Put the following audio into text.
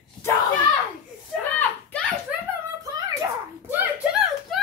Die! Die! Guys, rip them apart! 1, 2, 3!